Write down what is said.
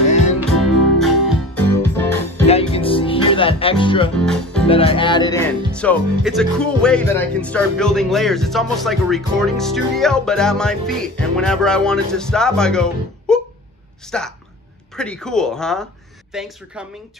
And now you can hear that extra that I added in. So it's a cool way that I can start building layers. It's almost like a recording studio, but at my feet. And whenever I want it to stop, I go, whoop, stop. Pretty cool, huh? Thanks for coming to